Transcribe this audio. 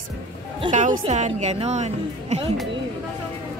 Thousand, ganon. Parang green.